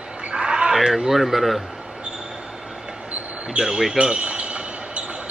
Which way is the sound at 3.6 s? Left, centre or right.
Centre.